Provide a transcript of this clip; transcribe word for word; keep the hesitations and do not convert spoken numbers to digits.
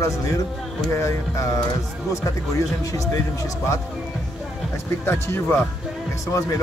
Brasileiro, correr as duas categorias M X três e M X quatro. A expectativa são as melhores.